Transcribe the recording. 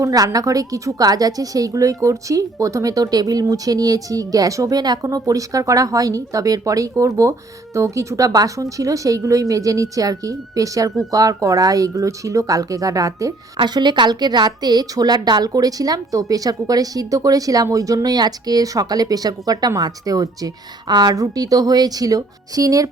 রান্নাঘরে কিছু কাজ আছে সেইগুলোই করছি। প্রথমে তো টেবিল মুছে নিয়েছি, গ্যাস ওভেন এখনও পরিষ্কার করা হয়নি, তবে এরপরেই করব। তো কিছুটা বাসন ছিল সেইগুলোই মেজে নিচ্ছি আর কি। প্রেশার কুকার, কড়াই এগুলো ছিল কালকেকার রাতে। আসলে কালকে রাতে ছোলার ডাল করেছিলাম, তো প্রেশার কুকারে সিদ্ধ করেছিলাম, ওই জন্যই আজকে সকালে প্রেশার কুকারটা মাজতে হচ্ছে। আর রুটি তো হয়েছিল। সিনের।